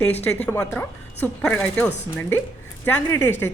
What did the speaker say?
Taste అయితే మాత్రం సూపర్గా అయితే వస్తుందండి. జాంగ్రీ టేస్ట్ అయితే.